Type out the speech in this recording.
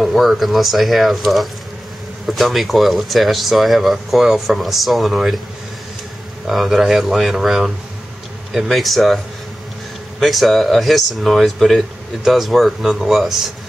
Work unless I have a dummy coil attached. So I have a coil from a solenoid that I had lying around. It makes a hissing noise, but it does work nonetheless.